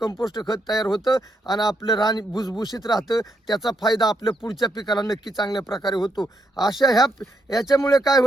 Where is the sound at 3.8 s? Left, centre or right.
Left.